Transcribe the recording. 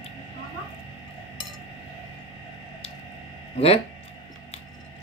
Oke.